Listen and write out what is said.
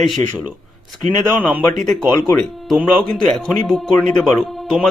শেষ হলো। স্ক্রিনে দেওয়া নাম্বারটিতে কল করে তোমরাও কিন্তু এখনই বুক করে নিতে পারো তোমার।